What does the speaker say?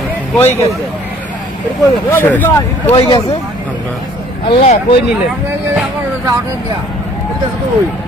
কই গেছে? কই গেছে? আল্লাহ, কই নিলেন?